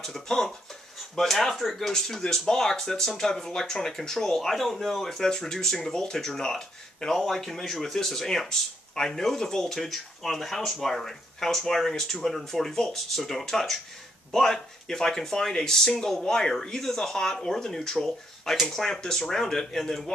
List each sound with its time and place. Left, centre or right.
0.0 s speech: centre